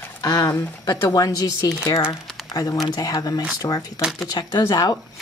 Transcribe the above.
But the ones you see here are the ones I have in my store if you'd like to check those out.